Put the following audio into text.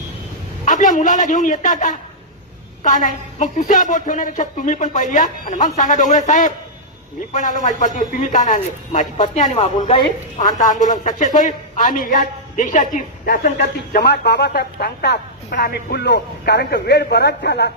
आपल्या मुलाला घेऊन येता का? का नाही? मग दुसऱ्या बोट ठेवण्यापेक्षा तुम्ही पण पहिले या आणि मग सांगा, डोंगरे साहेब, मी पण आलो, माझी पत्नी, तुम्ही का नाही आणले? माझी पत्नी आणि माझा मुलगा येईल, आमचं आंदोलन सक्सेस होईल. आम्ही या देशाची शासनकर्ती जमात बाबासाहेब सांगतात, पण आम्ही भुललो, कारण की वेळ बराच झाला.